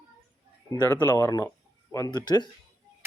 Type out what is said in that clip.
இந்த இடத்துல வரணும். வந்துட்டு.